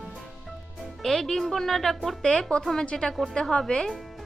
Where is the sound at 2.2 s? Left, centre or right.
Left.